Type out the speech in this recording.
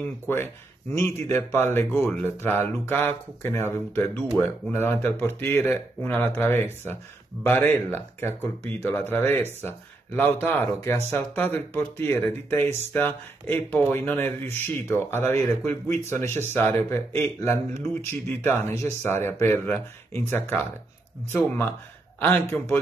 5 nitide palle gol tra Lukaku che ne ha avute due, una davanti al portiere, una alla traversa, Barella che ha colpito la traversa, Lautaro che ha saltato il portiere di testa e poi non è riuscito ad avere quel guizzo necessario e la lucidità necessaria per insaccare. Insomma, anche un po'